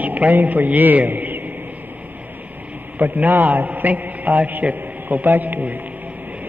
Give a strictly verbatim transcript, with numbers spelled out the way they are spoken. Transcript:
Playing for years, but now I think I should go back to it.